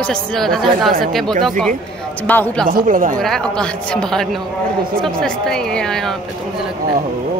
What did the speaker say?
सस्ती जगह था जहाँ जा सके, बोलता बाहू प्लाजा हो रहा है, औकात से बाहर ना हो, सब सस्ता ही है यहाँ पे तो मुझे लगता है।